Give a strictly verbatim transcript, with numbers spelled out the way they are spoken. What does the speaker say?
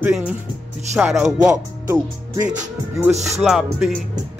You try to walk through, bitch, you a sloppy.